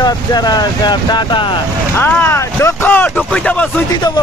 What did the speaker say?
Tata. হ্যাঁ, ঢুকো, ঢুকুই দেবো, সুইটি দেবো।